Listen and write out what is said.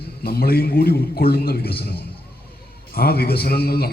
നമ്മളെയും കൂടി ഉൾക്കൊള്ളുന്ന വികസനമാണ്. ആ വികസനങ്ങൾ.